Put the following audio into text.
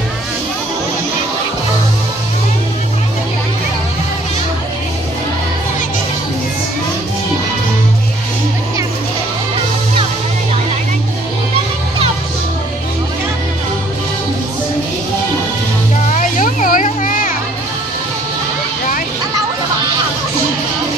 Trời, dưới người không à. Rồi.